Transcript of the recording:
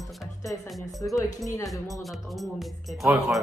とかひとえさんにはすごい気になるものだと思うんですけど、